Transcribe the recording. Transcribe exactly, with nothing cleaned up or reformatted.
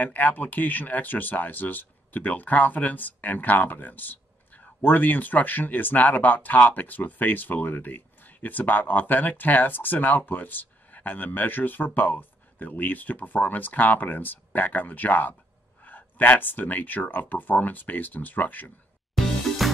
And application exercises to build confidence and competence. Worthy instruction is not about topics with face validity. It's about authentic tasks and outputs and the measures for both that leads to performance competence back on the job. That's the nature of performance-based instruction.